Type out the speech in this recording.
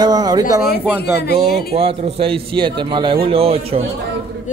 Ahorita van cuántas, 2, 4, 6, 7, más la de Julio 8.